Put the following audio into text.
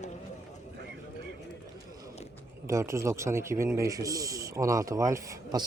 492.500, 16 valve.